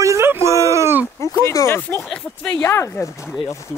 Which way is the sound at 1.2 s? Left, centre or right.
Left.